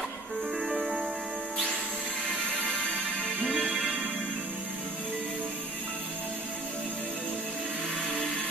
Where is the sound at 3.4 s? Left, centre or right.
Centre.